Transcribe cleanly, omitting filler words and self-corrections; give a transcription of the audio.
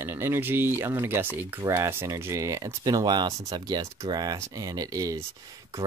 And an energy, I'm going to guess a grass energy. It's been a while since I've guessed grass, and it is grass.